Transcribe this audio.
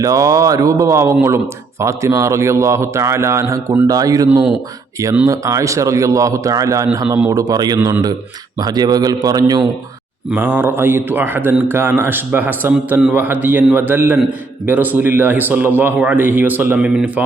എല്ലാ രൂപഭാവങ്ങളും ഫാത്തിമ റളിയല്ലാഹു തആല അൻഹക്കുണ്ടായിരുന്നു എന്ന് ആയിഷ റളിയല്ലാഹു തആല അൻഹ നമ്മോട് പറയുന്നുണ്ട്. മഹദിയവകൾ പറഞ്ഞു, മാ റഅയ്തു അഹദൻ കാന അഷ്ബഹ സംതൻ വഹദിയൻ വദല്ലൻ ബിറസൂലില്ലാഹി സ്വല്ലല്ലാഹു അലൈഹി വസല്ലം മിൻ.